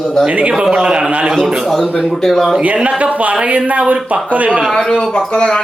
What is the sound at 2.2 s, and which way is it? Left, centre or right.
Speech, centre.